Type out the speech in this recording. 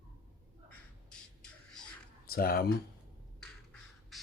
สาม